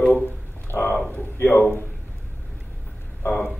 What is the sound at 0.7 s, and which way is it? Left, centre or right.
A man's voice, left.